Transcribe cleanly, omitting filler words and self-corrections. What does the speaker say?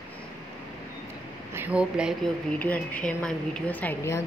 I hope like your video and share my videos ideas.